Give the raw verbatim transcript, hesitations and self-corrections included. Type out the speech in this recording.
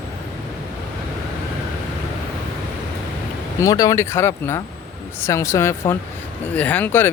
মোটামুটি খারাপ না স্যামসাংয়ের ফোন, হ্যাং করে।